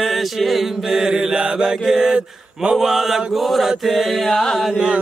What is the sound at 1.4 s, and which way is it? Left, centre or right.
Mantra, right.